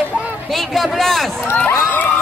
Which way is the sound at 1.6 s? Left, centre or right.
Left.